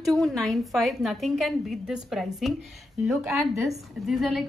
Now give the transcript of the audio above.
295. Nothing can beat this pricing. Look at this. These are like